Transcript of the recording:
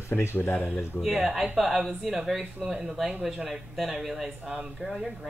Finish with that and let's go there. I thought I was, very fluent in the language when I realized, girl, your